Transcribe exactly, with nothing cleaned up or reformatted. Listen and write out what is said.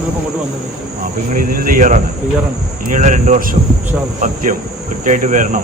അങ്ങോട്ട് വന്നത്. ആ, അപ്പോൾ നിങ്ങൾ ഇതിന് തയ്യാറാണ്? തയ്യാറാണ്. ഇനിയുള്ള രണ്ട് വർഷം ഇൻഷാ അല്ലാ. സത്യം കൃത്യമായിട്ട് വരണം.